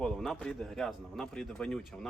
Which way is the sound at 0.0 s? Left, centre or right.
Centre.